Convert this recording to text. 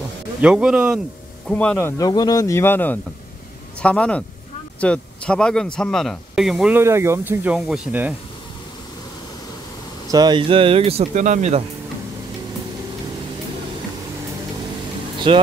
요거는 9만원, 요거는 2만원, 4만원. 저 차박은 3만원. 여기 물놀이하기 엄청 좋은 곳이네. 자, 이제 여기서 떠납니다. 자.